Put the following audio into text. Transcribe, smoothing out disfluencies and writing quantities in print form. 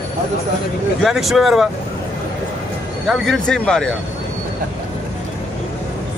Güvenlik şube merhaba. Ya bir gülümseyin bari ya.